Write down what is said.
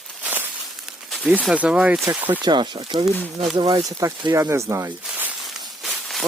Ліс називається Котяш, а чого він називається так, то я не знаю.